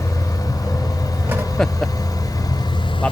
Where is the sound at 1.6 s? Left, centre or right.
Centre.